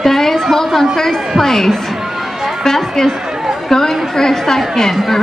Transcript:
Dias holds on first place. Vasquez going for second, but